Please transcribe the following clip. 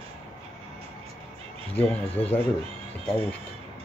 Сделано за зарыл, за повушкой.